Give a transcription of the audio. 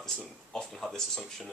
Often have this assumption.